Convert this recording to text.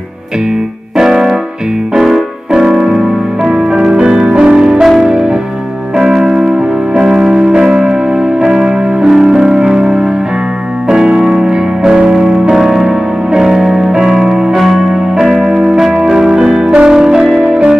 (no speech)